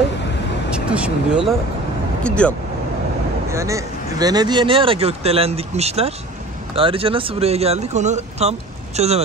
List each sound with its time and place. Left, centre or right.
0.7 s speech: centre
3.4 s speech: centre